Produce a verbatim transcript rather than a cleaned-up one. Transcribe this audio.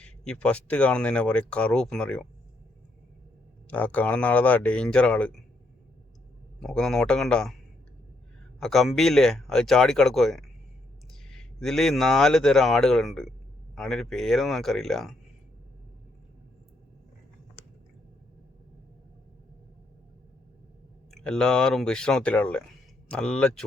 ഈ ഫസ്റ്റ് കാണുന്നതിനെ പറയും കറൂപ്പ് എന്നറിയും. ആ കാണുന്ന ആളതാ ഡേഞ്ചർ ആള്. നോക്കുന്ന നോട്ടം കണ്ടാ, ആ കമ്പിയില്ലേ അത് ചാടി കിടക്കുക. ഇതിൽ നാല് തരം ആടുകളുണ്ട്. ആടിന്റെ പേരൊന്നും നമുക്കറിയില്ല. എല്ലാവരും വിശ്രമത്തിലുള്ളത്. നല്ല ചൂ.